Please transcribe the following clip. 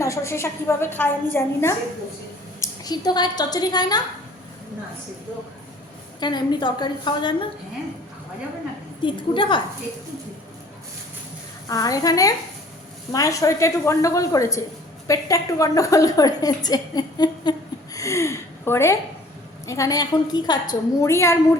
সর্ষে শাক কীভাবে খায় আমি জানি না। সিদ্ধ খায়, চচ্চড়ি খায় না? না, সিদ্ধ। কেন, এমনি তরকারি খাওয়া যায় না? হ্যাঁ, খাওয়া যাবে না কেন? তিতকুটে হয়? একটু। আর এখানে মায়ের শরীরটা একটু গন্ডগোল করেছে, পেটটা একটু গন্ডগোল করেছে, করে এখানে এখন কি খাচ্ছ? মুড়ি আর মুড়ি।